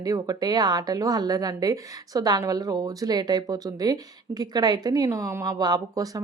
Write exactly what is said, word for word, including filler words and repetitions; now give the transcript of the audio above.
ఒకటే ఆటలు, అల్లరండి. సో, దానివల్ల రోజు లేట్ అయిపోతుంది. ఇంక ఇక్కడైతే నేను మా బాబు కోసం.